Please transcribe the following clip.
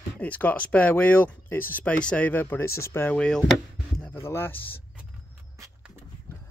It's got a spare wheel. It's a space saver, but it's a spare wheel nevertheless.